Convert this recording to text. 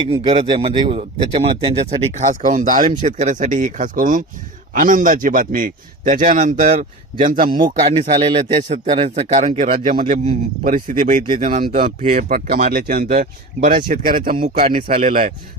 गरज आहे, म्हणजे त्याच्यामुळे त्यांच्यासाठी खास करून डाळिंब शेतकऱ्यासाठी ही खास करून आनंदाची बातमी. त्याच्यानंतर ज्यांचा मूग काढणीस आलेला आहे त्या शेतकऱ्यांचं, कारण की राज्यामधले परिस्थिती बघितली त्यानंतर फेरफटका मारल्याच्या नंतर बऱ्याच शेतकऱ्याचा मूग काढणीस आलेला आहे.